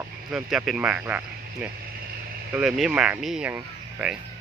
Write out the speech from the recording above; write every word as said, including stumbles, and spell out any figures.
เริ่มจะเป็นหมากละเนี่ย ก็เลยมีหมากมีหยังไป